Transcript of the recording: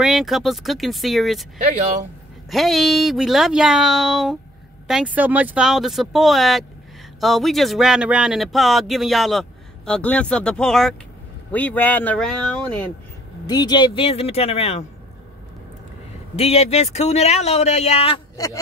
Brandcouples Cooking Series. Hey, y'all. Hey, we love y'all. Thanks so much for all the support. We just riding around in the park, giving y'all a glimpse of the park. We riding around, and DJ Vince, let me turn around. DJ Vince cooling it out over there, y'all.